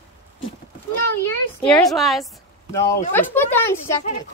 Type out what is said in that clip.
No, yours. Yours was. No. Let's put that in second.